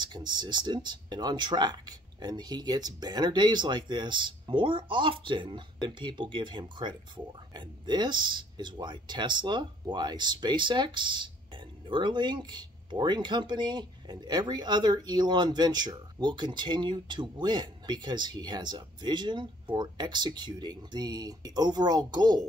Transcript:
Consistent and on track. And he gets banner days like this more often than people give him credit for. And this is why Tesla, why SpaceX, and Neuralink, Boring Company, and every other Elon venture will continue to win, because he has a vision for executing the overall goal.